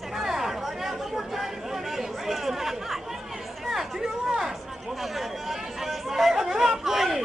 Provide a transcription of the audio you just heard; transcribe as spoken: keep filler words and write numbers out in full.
Matt, to your left. Up top, please.